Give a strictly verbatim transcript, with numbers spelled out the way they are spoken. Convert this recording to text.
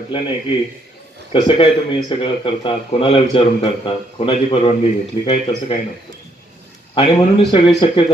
म्हटलं नाही की कसं काय तुम्ही हे सगळं करतात, कोणाला विचारून करतात, कोणाची परवानगी घेतली, काय तसं काही नव्हतं. आणि म्हणून हे सगळे शक्य.